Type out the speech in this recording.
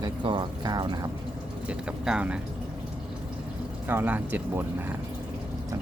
และก็9นะครับ7กับ9นะ9ล่าง7บนนะฮะ